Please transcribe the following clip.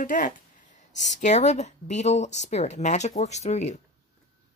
Deck. Scarab Beetle Spirit. Magic works through you.